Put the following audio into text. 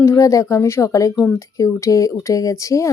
বন্ধুরা দেখো, আমি সকালে ঘুম থেকে উঠে গেছি।